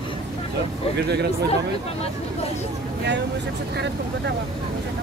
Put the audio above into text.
Co? Wiesz, jak ratować mamy? Ja ją jeszcze przed karetką gadała.